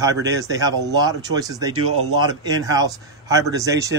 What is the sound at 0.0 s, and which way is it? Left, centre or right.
Speech, centre.